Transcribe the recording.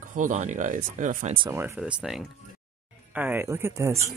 Hold on, you guys. I gotta find somewhere for this thing. Alright, look at this.